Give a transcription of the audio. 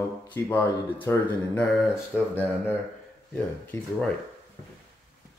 Keep all your detergent in there and stuff down there. Yeah, keep it right.